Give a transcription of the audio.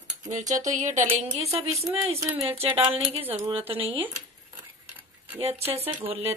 मिर्चा तो ये डलेंगी सब इसमें, इसमें मिर्चा डालने की ज़रूरत नहीं है। ये अच्छे से घोल लेते।